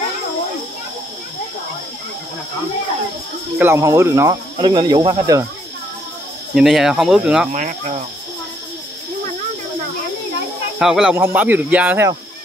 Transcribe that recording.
Cái lông không ướt được nó đứng lên nó vũ phát hết trơn. Nhìn đây không ướt được nó. Mát không? Không, cái lông không bám vô được da thấy không?